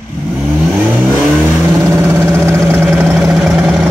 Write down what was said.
(no speech)